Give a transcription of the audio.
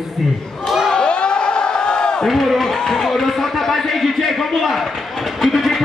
Demorou, demorou, solta a base aí, DJ, vamos lá. Tudo de